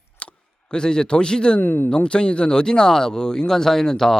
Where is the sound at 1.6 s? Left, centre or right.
Left.